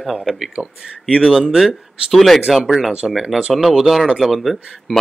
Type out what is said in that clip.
ஆரம்பிக்கும். இது வந்து ஸ்தூல எக்ஸாம்பிள் நான் சொன்னேன். நான் சொன்ன உதாரணத்துல வந்து